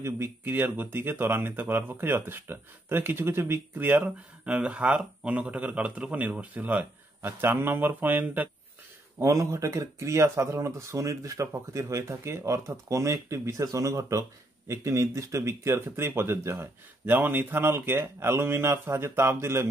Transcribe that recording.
বিক্রিয়ার গতিকে ত্বরান্বিত করার পক্ষে যথেষ্ট। তবে কিছু কিছু বিক্রিয়ার হার অনুঘটকের গাঢ়ত্বের উপর নির্ভরশীল হয়। আর 4 নম্বর পয়েন্টটা, অনুঘটকের ক্রিয়া সাধারণত সুনির্দিষ্ট প্রকৃতির হয়ে থাকে, অর্থাৎ কোনো একটি বিশেষ অনুঘটক একটি নির্দিষ্ট বিক্রিয়ার ক্ষেত্রেই প্রযোজ্য হয়। যেমন ইথানলকে অ্যালুমিনার সাহায্যে তাপ দিলে